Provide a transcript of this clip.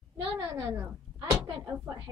No. I can't afford.